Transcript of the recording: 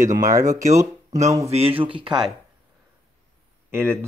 Do Marvel, que eu não vejo que cai. Ele é do